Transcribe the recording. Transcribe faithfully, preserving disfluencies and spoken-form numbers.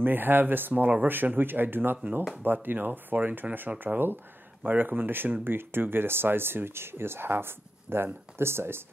May have a smaller version, which I do not know, but you know, for international travel, my recommendation would be to get a size which is half than this size.